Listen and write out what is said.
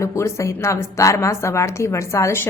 કાલુપુર સહિતના વિસ્તારમાં સવારથી વરસાદ.